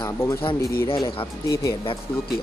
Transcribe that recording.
ถามโปรโมชั่นดีๆได้เลยครับ ที่เพจ Back Suzuki.